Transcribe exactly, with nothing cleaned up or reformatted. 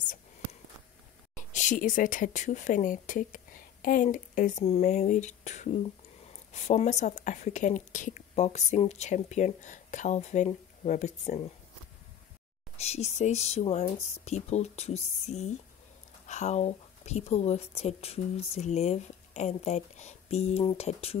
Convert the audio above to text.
She is a tattoo fanatic and is married to former South African kickboxing champion Calvin Robertson. She says she wants people to see how people with tattoos live and that being tattooed.